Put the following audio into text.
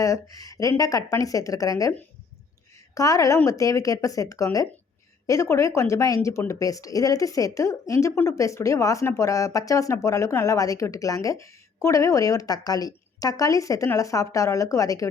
ரெண்டாக கட் பண்ணி சேர்த்துருக்குறேங்க. காரெல்லாம் உங்கள் தேவைக்கேற்ப சேர்த்துக்கோங்க. இது கூடவே கொஞ்சமாக இஞ்சி பூண்டு பேஸ்ட் இதெல்லாத்தையும் சேர்த்து இஞ்சி பூண்டு பேஸ்ட்டுடைய வாசனை போகிற பச்சை வாசனை போகிற அளவுக்கு நல்லா வதக்கி விட்டுக்கலாங்க. கூடவே ஒரே ஒரு தக்காளி சேர்த்து நல்லா சாஃப்டாகிற அளவுக்கு வதக்கி.